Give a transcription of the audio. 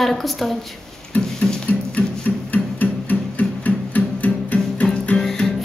Custódio.